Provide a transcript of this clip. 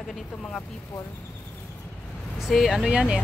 Ganito mga people. Kasi ano yan eh.